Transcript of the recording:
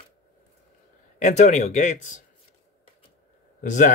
Antonio Gates. Zach.